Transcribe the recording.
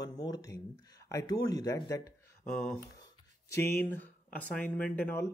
One more thing, I told you that chain assignment and all.